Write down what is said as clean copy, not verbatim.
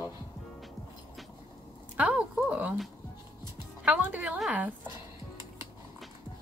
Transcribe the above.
Oh, cool. How long did it last?